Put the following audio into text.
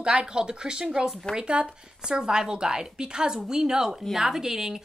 Guide called the Christian Girls Breakup Survival Guide, because we know navigating